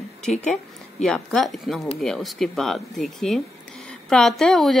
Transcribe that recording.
ठीक है, ये आपका इतना हो गया। उसके बाद देखिए, प्रातः।